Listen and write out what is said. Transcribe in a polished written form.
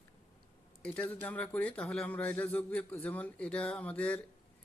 এটা যদি আমরা করি, তাহলে আমরা এটা যোগ বিয়োগ, যেমন এটা আমাদের।